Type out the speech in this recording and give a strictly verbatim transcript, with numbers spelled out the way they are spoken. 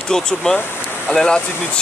Trots op me. Alleen laat hij het niet.